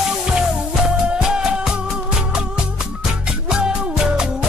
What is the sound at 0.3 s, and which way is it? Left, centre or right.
Music, centre.